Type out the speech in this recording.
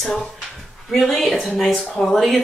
So really, it's a nice quality.